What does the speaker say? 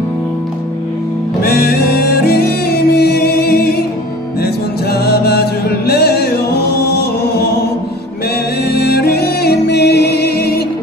Marry me, 내 손 잡아줄래요? Marry me.